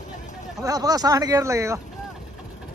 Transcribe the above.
अब आपका सांड गेयर लगेगा।